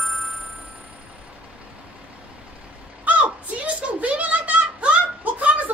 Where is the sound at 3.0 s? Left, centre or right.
Right.